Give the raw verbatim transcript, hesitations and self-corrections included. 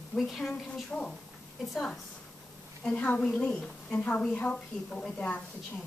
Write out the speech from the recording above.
We can control. It's us and how we lead and how we help people adapt to change.